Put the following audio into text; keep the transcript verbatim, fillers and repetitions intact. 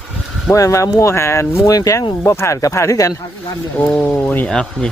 บ่แม่นว่าหมู่หาหมู่แพงๆบ่พลาดกับพลาดคือกัน โอ้นี่เอานี่